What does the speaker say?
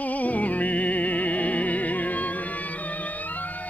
Me.